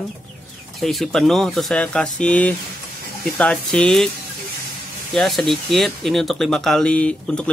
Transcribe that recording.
Saya isi penuh, terus saya kasih Vitachick ya sedikit. Ini untuk 5 kali, untuk